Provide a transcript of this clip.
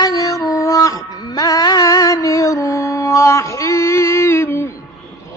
الرحمن الرحيم.